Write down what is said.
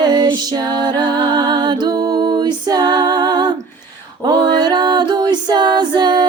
Радуйся, ой, радуйся,